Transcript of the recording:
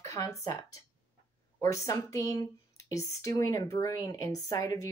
Concept, or something is stewing and brewing inside of you.